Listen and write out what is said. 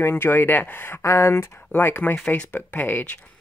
You enjoyed it, and like my Facebook page.